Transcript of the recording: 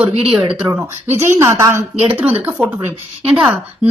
ஒரு வீடியோ எடுத்துடணும். விஜய் நான் தான் எடுத்துட்டு வந்திருக்க போட்டோ ஃப்ரேம். ஏண்டா?